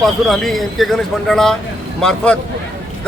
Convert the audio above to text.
पासून आम्ही MK Ganesh मंडळामार्फत.